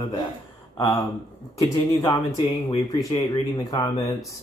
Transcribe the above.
That. Continue commenting. We appreciate reading the comments.